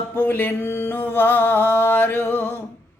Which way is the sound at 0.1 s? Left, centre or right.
Left.